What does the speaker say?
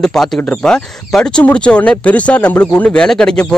பார்த்துக்கிட்டு இருப்பான். படிச்சு முடிச்ச உடனே பெருசாக நம்மளுக்கு ஒன்றும் வேலை கிடைக்க.